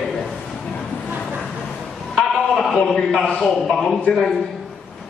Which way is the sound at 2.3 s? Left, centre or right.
Centre.